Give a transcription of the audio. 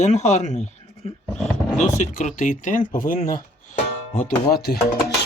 Тен гарний. Досить крутий тен, повинна готувати.